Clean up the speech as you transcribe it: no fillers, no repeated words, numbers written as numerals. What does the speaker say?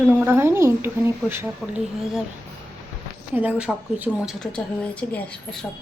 নোংরা হয়নি, একটুখানি পরিষ্কার করলেই হয়ে যাবে। এই দেখো সব কিছু মোছা টোছা হয়ে গেছে, গ্যাস ফ্যাস সব।